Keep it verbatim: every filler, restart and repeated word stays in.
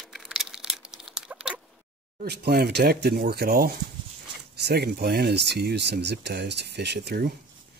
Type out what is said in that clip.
First plan of attack didn't work at all. Second plan is to use some zip ties to fish it through.